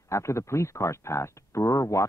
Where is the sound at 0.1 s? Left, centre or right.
Left.